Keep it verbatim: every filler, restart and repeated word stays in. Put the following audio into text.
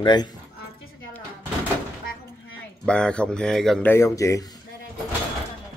Đây. À, chiếc là ba không hai. ba không hai gần đây không chị? Đây đây.